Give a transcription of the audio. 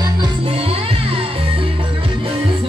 Mas ya.